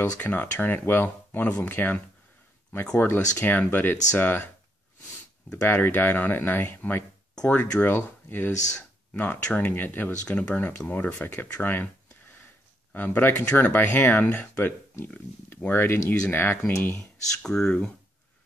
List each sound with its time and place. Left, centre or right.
0.0 s speech: left
3.1 s speech: left
5.5 s speech: left
10.2 s speech: centre
12.9 s speech: left
17.4 s speech: centre